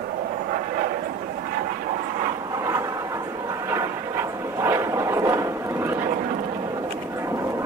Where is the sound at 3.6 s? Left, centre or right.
Right.